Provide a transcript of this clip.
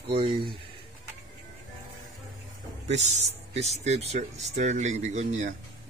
Koy Festive Sterling Begonia.